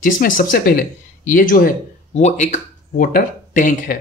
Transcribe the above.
जिसमें सबसे पहले ये जो है वो एक वाटर टैंक है।